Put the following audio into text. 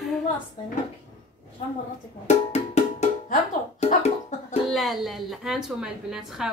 لاصقين ماك شحال مرة تكون هبطوا هبطوا. لا لا لا، ها أنتم البنات.